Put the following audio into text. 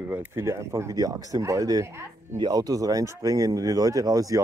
Weil viele einfach wie die Axt im Walde in die Autos reinspringen und die Leute rausjagen.